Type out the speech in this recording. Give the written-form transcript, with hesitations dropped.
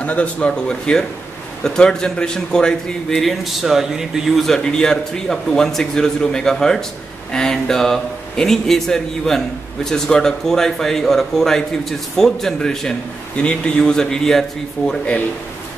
Another slot over here. The third generation Core i3 variants, you need to use a DDR3 up to 1600 megahertz, and any Acer E1 which has got a Core i5 or a Core i3 which is fourth generation, you need to use a DDR3 4L.